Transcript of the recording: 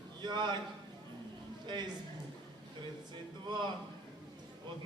5, Facebook 32.